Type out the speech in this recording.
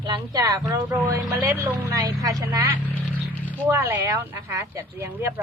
หลังจากเราโรยเมล็ดลงในภาชนะ ทั่วแล้วนะคะจัดเรียงเรียบ